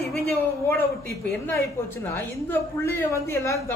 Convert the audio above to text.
இவங்க ஓட விட்டு இப்ப என்ன ஆகி போச்சுன்னா, இந்த புள்ளைய வந்து எல்லாரும்.